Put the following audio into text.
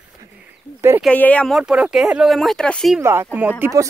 Pero es que ahí hay amor, pero es que lo demuestra así, va, como tipo.